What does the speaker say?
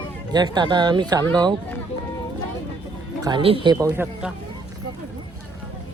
Just आता आम्ही चाललो आहोत खाली, हे पाहू शकता.